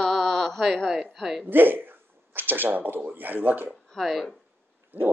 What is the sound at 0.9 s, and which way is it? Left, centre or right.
Speech, centre.